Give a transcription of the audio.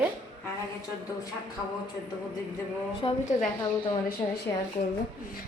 আর আগে 14 শাক খাবো, 14 প্রদীপ দেবো, সবই তো দেখাবো, তোমাদের সঙ্গে শেয়ার করবো।